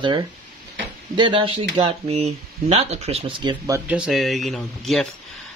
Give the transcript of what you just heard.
Did actually got me not a Christmas gift, but just a gift.